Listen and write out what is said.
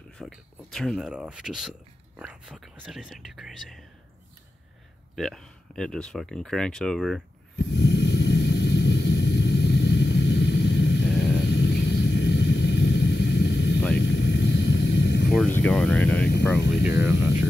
Fuck it, we'll turn that off just so we're not fucking with anything too crazy. Yeah, it just fucking cranks over. And like, Forge is going right now, you can probably hear it, I'm not sure.